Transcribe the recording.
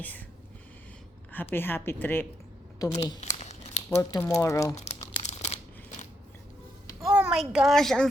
Happy, happy trip to me for tomorrow. Oh my gosh, ang